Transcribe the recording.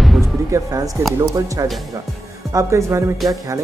भोजपुरी के फैंस के दिलों पर छा जाएगा। आपका इस बारे में क्या ख्याल है?